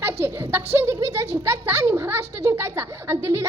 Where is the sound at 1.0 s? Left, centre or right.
Right.